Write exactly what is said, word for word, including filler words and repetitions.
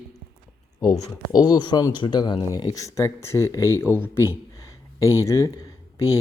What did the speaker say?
of, of, from 둘 다 가능해. Expect A of B. A를 B.